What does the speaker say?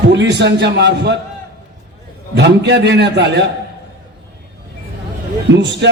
पोलिसांच्या मार्फत धमक्या देण्यात आल्या. नुसत्या.